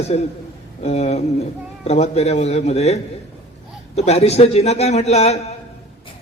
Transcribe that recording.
असेल प्रभात फेऱ्या वगैरे मध्ये. तर बॅरिस्टर जिना काय म्हटला?